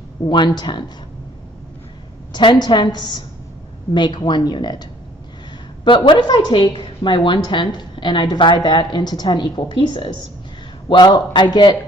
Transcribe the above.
1/10. 10 tenths make 1 unit. But what if I take my 1/10 and I divide that into 10 equal pieces? Well, I get